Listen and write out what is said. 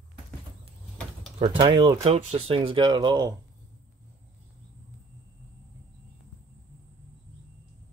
For a tiny little coach, this thing's got it all.